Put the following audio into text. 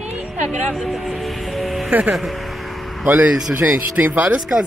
Tá grávida também. Olha isso, gente. Tem várias casinhas.